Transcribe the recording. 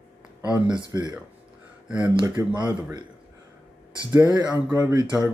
on this video and look at my other videos. Today I'm going to be talking